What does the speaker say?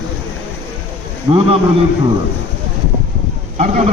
മൂന്നാം മൂലയിൽ 4. അടുത്ത.